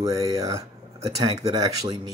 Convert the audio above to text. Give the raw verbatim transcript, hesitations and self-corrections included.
A, uh, a tank that actually needs.